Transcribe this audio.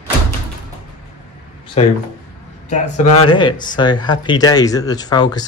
So that's about it. So happy days at the Trafalgar.